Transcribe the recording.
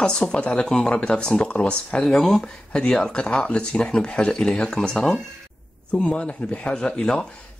سوف أضع لكم رابطها في صندوق الوصف. على العموم هذه القطعة التي نحن بحاجة إليها كما ترون. ثم نحن بحاجة إلى